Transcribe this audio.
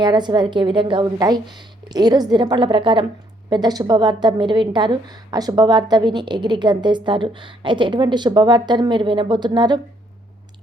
రాశి వారికి ఏ విధంగా ఉంటాయి? ఈరోజు దినఫల ప్రకారం పెద్ద శుభవార్త మీరు వింటారు. ఆ శుభవార్త విని ఎగిరి గంతేస్తారు. అయితే ఎటువంటి శుభవార్తను మీరు వినబోతున్నారు?